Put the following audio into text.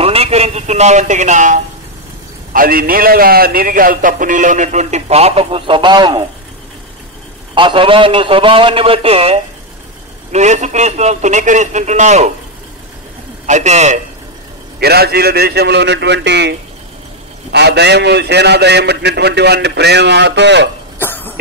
తృణీకరించుతున్నావంటే గినా అది నీది కాదు తప్పు, నీలో ఉన్నటువంటి పాపపు స్వభావము. ఆ స్వభావం, నీ స్వభావాన్ని బట్టి నువ్వు యేసుక్రీస్తును తృణీకరిస్తుంటున్నావు. అయితే గెరాసేనుల దేశంలో ఉన్నటువంటి ఆ దయము, సేనాదయం పట్టినటువంటి వాడిని ప్రేమతో.